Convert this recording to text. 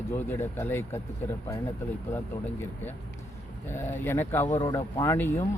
ஜோதிட கலை கற்றுக்கிற பயணத்தில் இப்போ தான் தொடங்கியிருக்கேன். எனக்கு அவரோட பாணியும்